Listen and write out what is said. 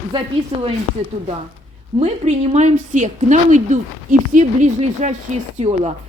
Записываемся туда. Мы принимаем всех, к нам идут и все ближайшие села.